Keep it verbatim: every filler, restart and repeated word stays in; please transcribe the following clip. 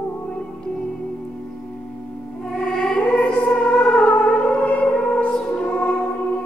Exaudi nos.